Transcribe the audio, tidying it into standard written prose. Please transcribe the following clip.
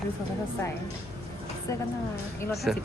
ดูสวยสดใส เสื้อก็น่ารักอีกลด